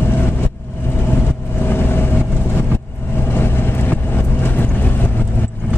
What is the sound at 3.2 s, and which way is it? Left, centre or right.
Vehicle, left.